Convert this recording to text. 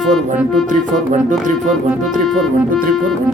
4 1 2 3 4 1 2 3 4 1 2 3 4 1 2 3 4 1.